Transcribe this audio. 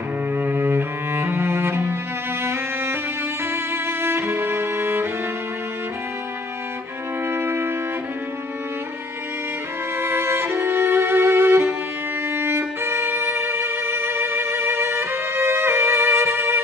(no speech)